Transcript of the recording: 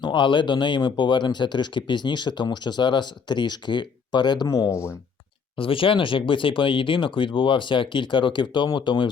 Ну, але до неї ми повернемося трішки пізніше, тому що зараз трішки передмови. Звичайно ж, якби цей поєдинок відбувався кілька років тому, то ми б